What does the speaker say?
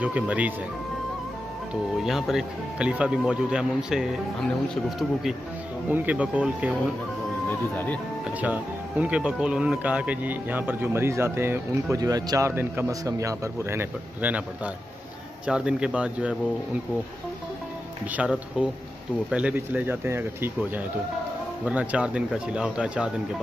जो कि मरीज़ हैं। तो यहाँ पर एक खलीफा भी मौजूद है, हमने उनसे गुफ्तगू की। उनके बकौल के अच्छा, उनके बकौल उन्होंने कहा कि जी यहाँ पर जो मरीज़ आते हैं उनको जो है 4 दिन कम अज़ कम यहाँ पर वो रहना पड़ता है। 4 दिन के बाद जो है वो उनको बिशारत हो तो वो पहले भी चले जाते हैं अगर ठीक हो जाए तो, वरना 4 दिन का चिला होता है। 4 दिन के बाद।